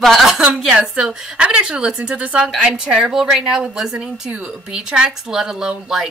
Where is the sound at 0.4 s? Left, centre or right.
Centre.